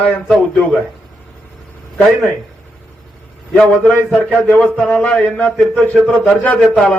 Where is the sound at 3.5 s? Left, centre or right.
Centre.